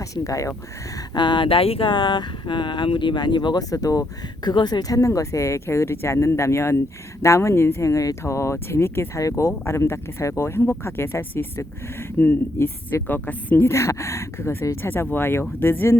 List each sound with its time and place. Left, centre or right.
0.0 s speech: left
1.1 s speech: left
3.6 s speech: left
4.4 s speech: left
9.5 s speech: left
13.7 s speech: left